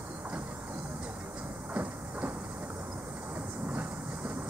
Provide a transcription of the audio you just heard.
(no speech)